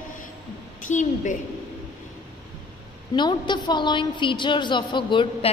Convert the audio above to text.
Theme पे। Note the following features of a good.